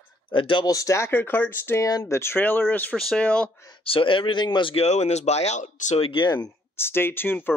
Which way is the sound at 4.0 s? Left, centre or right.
Left.